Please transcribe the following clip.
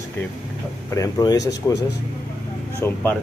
Que, por ejemplo, esas cosas son parte.